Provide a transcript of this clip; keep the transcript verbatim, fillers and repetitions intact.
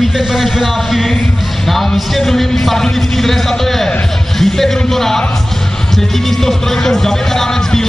Vítek Beneš Benátky, na místě druhým pardubický dres, a to je Vítek Gruntonac, třetí místo s trojkou David Adámek z Bílé.